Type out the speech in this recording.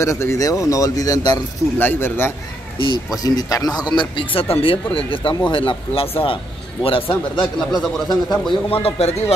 Este video, no olviden dar su like, ¿verdad? Y pues invitarnos a comer pizza también, porque aquí estamos en la Plaza Morazán, ¿verdad? Que en la Plaza Morazán estamos. Yo como ando perdido.